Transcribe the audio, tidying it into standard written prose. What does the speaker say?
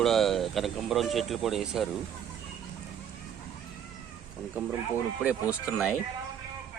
కూడా కనకాంబరం చెట్లు కూడా వేశారు. కనకాంబరం పువ్వులు ఇప్పుడే పూస్తున్నాయి.